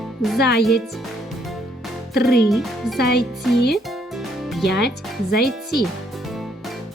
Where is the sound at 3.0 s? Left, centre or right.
Left.